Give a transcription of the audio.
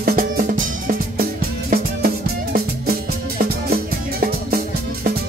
(no speech)